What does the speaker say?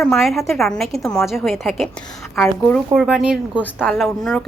মায়ের হাতের রান্নায় কিন্তু মজা হয়ে থাকে। আর গরু কোরবানির গোস্ত আল্লাহ অন্যরকম।